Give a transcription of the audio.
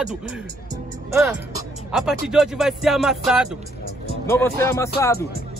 A partir de hoje vai ser amassado. Não vou ser amassado.